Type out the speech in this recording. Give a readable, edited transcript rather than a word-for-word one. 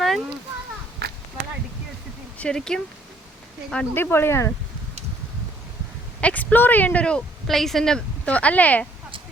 ശരിക്കും അടിപൊളിയാണ്. എക്സ്പ്ലോർ ചെയ്യേണ്ട ഒരു പ്ലേസിന്റെ അല്ലേ?